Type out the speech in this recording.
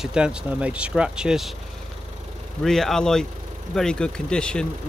Dents, no major scratches. Rear alloy, very good condition.